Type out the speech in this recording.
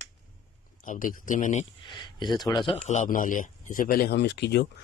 आप देख सकते हैं मैंने इसे थोड़ा सा खला बना लिया। इससे पहले हम इसकी जो